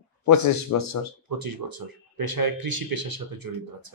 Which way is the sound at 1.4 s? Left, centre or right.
Right.